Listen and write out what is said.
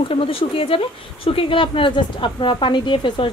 মুখের মধ্যে শুকিয়ে যাবে। শুকিয়ে গেলে আপনারা জাস্ট পানি দিয়ে ফেস ওয়াশ।